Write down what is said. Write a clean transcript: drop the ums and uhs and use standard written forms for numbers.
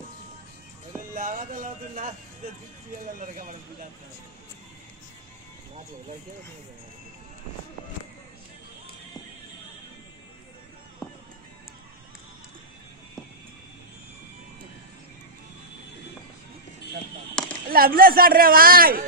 Lovely shot रे भाई।